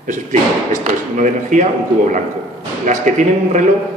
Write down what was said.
Os explico, esto es uno de energía, un cubo blanco. Las que tienen un reloj.